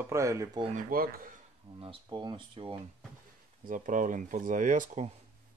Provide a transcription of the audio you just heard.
Заправили полный бак. У нас полностью он заправлен под завязку.